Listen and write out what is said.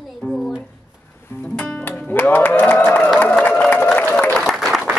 Gol.